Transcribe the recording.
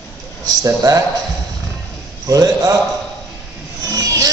Step back, pull it up.